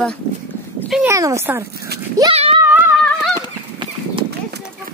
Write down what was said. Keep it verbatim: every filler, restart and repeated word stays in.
Nie no, stary. Ja!